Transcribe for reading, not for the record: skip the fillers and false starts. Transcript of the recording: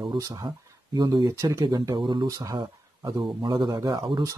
ಅವರು ಸಹ ಈ ಒಂದು ಎಚ್ಚರಿಕೆ ಗಂಟೆ ಅವರಲ್ಲೂ ಸಹ ಅದು ಮೊಳಗದಾಗ ಅವರು ಸಹ.